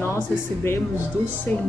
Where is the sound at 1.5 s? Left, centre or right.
Left.